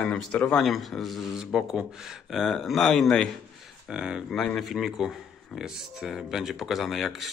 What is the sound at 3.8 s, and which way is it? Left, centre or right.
Speech, centre.